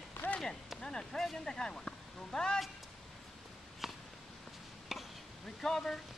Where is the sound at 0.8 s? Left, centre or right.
Centre.